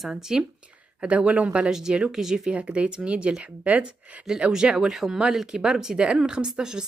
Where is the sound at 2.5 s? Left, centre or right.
Right.